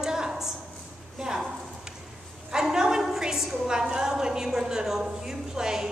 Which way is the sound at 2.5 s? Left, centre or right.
Centre.